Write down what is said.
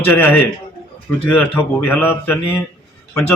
कर्मचारी आहे पृथ्वीराज ठाकूर, ह्याला त्यांनी.